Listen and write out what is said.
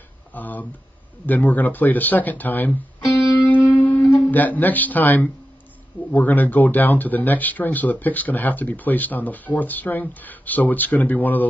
Then we're going to play it a second time. That next time, we're going to go down to the next string, so the pick's going to have to be placed on the fourth string. So it's going to be one of those.